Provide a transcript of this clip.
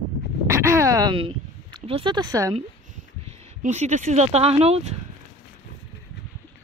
Vlezete sem, musíte si zatáhnout.